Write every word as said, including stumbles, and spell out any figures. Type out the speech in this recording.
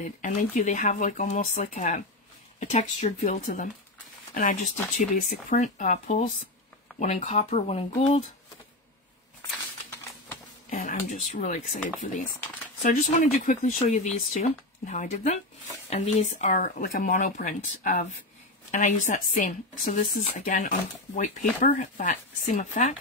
And they do, they have like almost like a, a textured feel to them. And I just did two basic print uh, pulls, one in copper, one in gold. And I'm just really excited for these. So I just wanted to quickly show you these two and how I did them. And these are like a monoprint of, and I use that same. So this is again on white paper, that same effect.